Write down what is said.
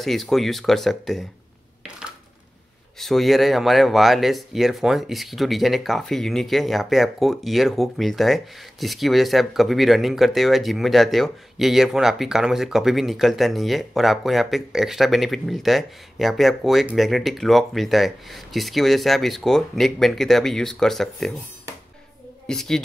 से इसको यूज़ कर सकते हैं। ये रहे हमारे वायरलेस ईयरफोन्स। इसकी जो डिज़ाइन है काफ़ी यूनिक है। यहाँ पे आपको ईयर हुक मिलता है, जिसकी वजह से आप कभी भी रनिंग करते हो या जिम में जाते हो, ये ईयरफोन आपकी कानों में से कभी भी निकलता नहीं है। और आपको यहाँ पे एक्स्ट्रा बेनिफिट मिलता है, यहाँ पे आपको एक मैग्नेटिक लॉक मिलता है, जिसकी वजह से आप इसको नेक बैंड की तरह भी यूज़ कर सकते हो। इसकी।